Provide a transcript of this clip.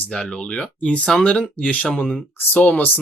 Bizlerle oluyor. İnsanların yaşamının kısa olmasının